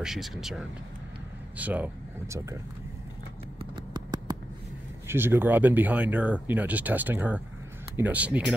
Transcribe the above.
as she's concerned. So it's okay. She's a good girl. I've been behind her, you know, just testing her, you know, sneaking